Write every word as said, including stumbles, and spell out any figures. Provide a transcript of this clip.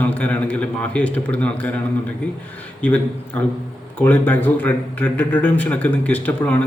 ആൾക്കാരാണെങ്കിൽ, മാഫിയ ഇഷ്ടപ്പെടുന്ന ആൾക്കാരാണെന്നുണ്ടെങ്കിൽ, even college bags Red Red Dead Redemption ഒക്കെ നിങ്ങൾക്ക് ഇഷ്ടപ്പെടുവാണെങ്കിൽ.